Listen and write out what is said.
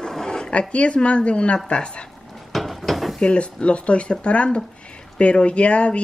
Aquí es más de una taza, que lo estoy separando, pero ya.